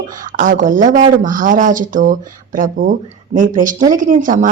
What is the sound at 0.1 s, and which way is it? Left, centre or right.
A woman's voice, right.